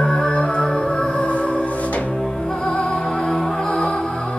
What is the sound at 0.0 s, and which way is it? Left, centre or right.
Music, centre.